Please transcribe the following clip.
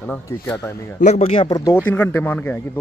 है ना, कि क्या टाइमिंग है। लगभग यहाँ पर 2-3 घंटे मान के आए कि।